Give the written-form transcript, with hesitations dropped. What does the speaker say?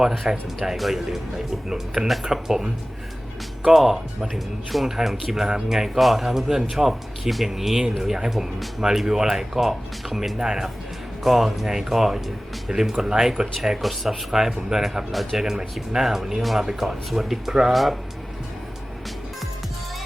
ถ้าใครสนใจก็อย่าลืมไปอุดหนุนกันนะครับผม ก็มาถึงช่วงท้ายของคลิปแล้วครับยังไงก็ถ้าเพื่อนๆชอบคลิปอย่างนี้ หรืออยากให้ผมมารีวิวอะไรก็คอมเมนต์ได้นะครับ ก็ไงก็อย่าลืมกดไลค์กดแชร์กด subscribe ผมด้วยนะครับ เราเจอกันใหม่คลิปหน้าวันนี้ต้องลาไปก่อน สวัสดีครับ